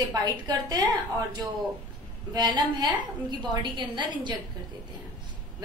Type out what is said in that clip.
Bite करते हैं और जो वेनम है उनकी बॉडी के अंदर इंजेक्ट कर देते हैं।